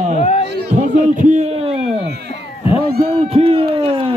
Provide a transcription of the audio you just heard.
Кызыл түйө, кызыл түйө.